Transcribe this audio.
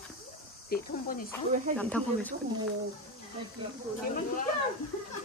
An·tangko mesok.